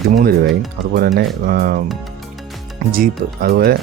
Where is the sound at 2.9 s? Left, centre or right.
Right.